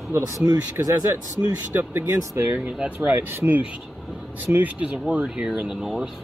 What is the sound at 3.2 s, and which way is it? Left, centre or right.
Speech, right.